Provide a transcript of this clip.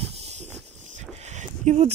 И вот.